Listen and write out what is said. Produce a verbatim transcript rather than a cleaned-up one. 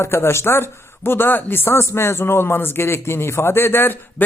Arkadaşlar, bu da lisans mezunu olmanız gerektiğini ifade eder.